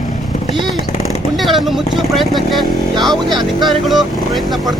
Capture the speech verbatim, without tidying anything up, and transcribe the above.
ಈ ಗುಂಡಿಗಳನ್ನು ಮುಚ್ಚುವ ಪ್ರಯತ್ನಕ್ಕೆ ಯಾವುದೇ ಅಧಿಕಾರಿಗಳು ಪ್ರಯತ್ನ ಪಡ್ತಾ.